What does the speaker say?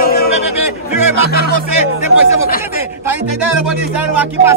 BBB, viu eu matando você, depois eu vou BBB. Tá entendendo? Eu vou dizendo aqui.